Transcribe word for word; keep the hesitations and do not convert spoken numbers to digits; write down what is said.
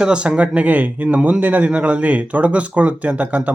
ಸಂಘಟನೆಗೆ ಇನ್ನು ಮುಂದಿನ ದಿನಗಳಲ್ಲಿ ತೊಡಗಿಸಿಕೊಳ್ಳುತ್ತೆ ಅಂತಕ್ಕಂಥ.